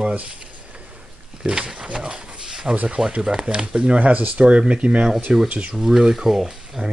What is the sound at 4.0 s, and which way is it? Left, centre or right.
Speech, right.